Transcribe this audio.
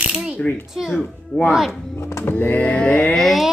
3, 2, 1. Let it.